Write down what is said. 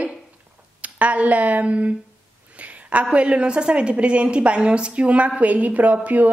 A quello, non so se avete presenti bagno schiuma, quelli proprio.